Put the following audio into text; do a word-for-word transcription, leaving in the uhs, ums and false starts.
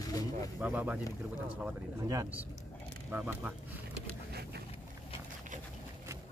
Bah, bah, bah, jadi keributan selawat tadi. Manjat. Bah, bah, bah.